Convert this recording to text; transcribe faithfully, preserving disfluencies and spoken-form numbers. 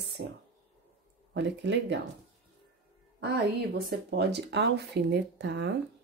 Assim, ó. Olha que legal. Aí, você pode alfinetar.